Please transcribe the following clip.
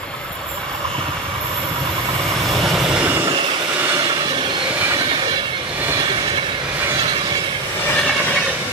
(no speech)